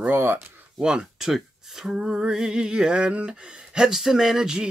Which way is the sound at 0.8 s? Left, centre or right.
Centre.